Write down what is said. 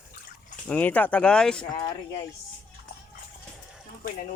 Mangita ta, guys. Gari, guys. Ano pa?